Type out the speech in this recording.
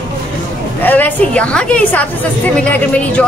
वैसे यहाँ के हिसाब से सस्ते मिले। अगर मेरी जॉब।